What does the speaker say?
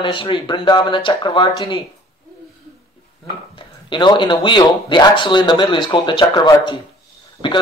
Shri, Vrindavana Chakravartini. You know, in a wheel, the axle in the middle is called the Chakravarti. Because